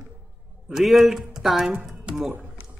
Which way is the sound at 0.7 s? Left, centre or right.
Centre.